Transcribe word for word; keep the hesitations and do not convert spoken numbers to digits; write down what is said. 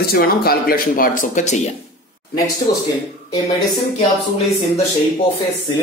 വേണം calculation parts ഒക്കെ ചെയ്യാൻ. Next question, a medicine capsule is in the shape of a.